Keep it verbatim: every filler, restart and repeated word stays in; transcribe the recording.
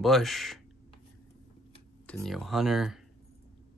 Bush, Danielle Hunter.